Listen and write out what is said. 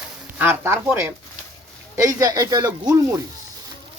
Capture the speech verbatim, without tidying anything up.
আর তারপরে এই যে এটা হলো গুলমরিচ।